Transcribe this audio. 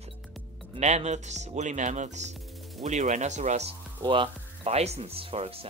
Mammoths, woolly mammoths, woolly rhinoceros, or bisons, for example.